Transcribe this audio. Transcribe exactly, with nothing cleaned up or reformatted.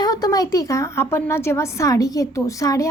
होतं माहिती आहे का, आपण ना जेव्हा साडी घेतो, साडी.